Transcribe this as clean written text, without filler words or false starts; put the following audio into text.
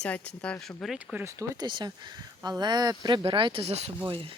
Так що беріть, користуйтеся, але прибирайте за собою.